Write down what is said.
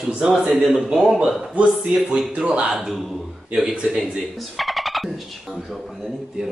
Tiozão acendendo bomba? Você foi trollado. E o que que você tem a dizer? Sujou a panela inteira.